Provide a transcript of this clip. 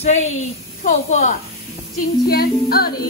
所以透过今天。